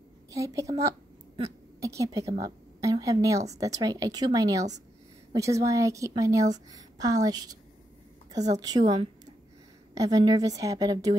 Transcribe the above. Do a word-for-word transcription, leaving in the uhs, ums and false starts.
Can I pick them up? I can't pick them up. I don't have nails. That's right. I chew my nails, which is why I keep my nails polished, 'cause I'll chew 'em. I have a nervous habit of doing